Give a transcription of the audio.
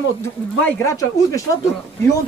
Dva igrača, uzmeš loptu i onda.